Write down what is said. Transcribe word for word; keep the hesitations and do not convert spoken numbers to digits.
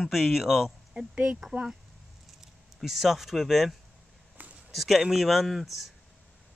Beetle. A big one. Be soft with him. Just get him with your hands.